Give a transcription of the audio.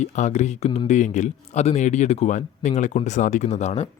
ആഗ്രഹിക്കുന്നുണ്ട് എങ്കിൽ അത് നേടിയെടുക്കുവാൻ നിങ്ങളെക്കൊണ്ട് സാധിക്കുന്നതാണ്.